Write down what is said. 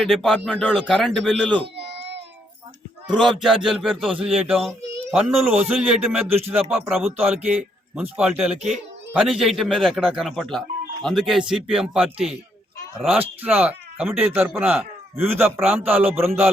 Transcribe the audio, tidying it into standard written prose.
Department వాళ్ళు current బిల్లులు true up ఛార్జీల పేరుతో వసూలు చేయటం, పన్నులు వసూలు చేయటం మీద దృష్టి తప్ప ప్రభుత్వాలకి, మున్సిపాలిటీలకి పని చేయటం మీద ఎక్కడా కనపట్ల. అందుకే సిపిఎం పార్టీ రాష్ట్ర కమిటీ తరఫున వివిధ ప్రాంతాల్లో బృందాలు.